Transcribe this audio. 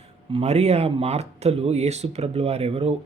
మరియా, మార్తలు యేసు ప్రభుల వారు ఎవరో.